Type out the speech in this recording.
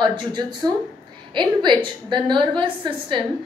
Or Jujutsu, in which the nervous system